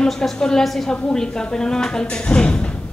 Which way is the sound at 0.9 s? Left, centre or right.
Left.